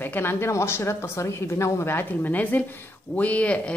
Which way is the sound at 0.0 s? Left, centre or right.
Left.